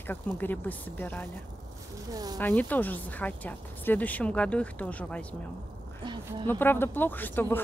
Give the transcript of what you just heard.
Как мы грибы собирали. Да. Они тоже захотят. В следующем году их тоже возьмем. Да. Но правда плохо, что